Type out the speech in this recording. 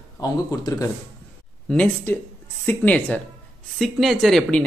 அவங்க கொடுத்துருக்கிறது. Next signature. Signature எப்படி?